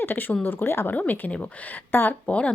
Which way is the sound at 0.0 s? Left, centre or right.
Left.